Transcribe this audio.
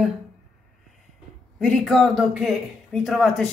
Vi ricordo che mi trovate